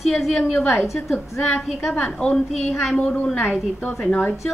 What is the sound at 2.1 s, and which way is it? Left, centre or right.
Speech, centre.